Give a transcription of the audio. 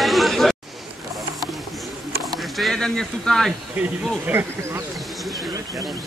Jeszcze jeden jest tutaj.